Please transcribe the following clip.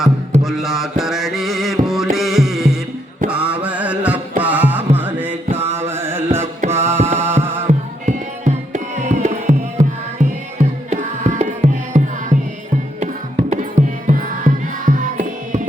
பொல்லா கரடி புலி காவலப்பா மனு காவலப்பா.